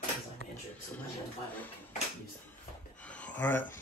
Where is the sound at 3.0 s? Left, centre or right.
Centre.